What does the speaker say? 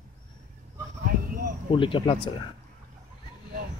Olika platser.